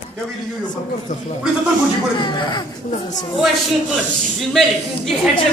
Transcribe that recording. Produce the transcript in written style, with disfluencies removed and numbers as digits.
يا ويلي يويو برك. وليت تطلبوا نجيبوا لك هنايا. واش نطلب سيدي الملك؟ ندي حاجة.